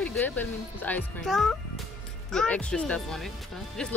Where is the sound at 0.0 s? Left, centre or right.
Centre.